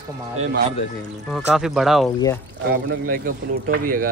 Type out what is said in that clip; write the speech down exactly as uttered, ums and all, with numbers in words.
ये मार दे। वो काफ़ी बड़ा हो गया। अपने को एक प्लूटो भी है।